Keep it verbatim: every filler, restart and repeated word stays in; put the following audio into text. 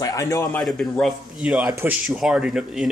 Like, I know I might have been rough, you know, I pushed you hard in, in,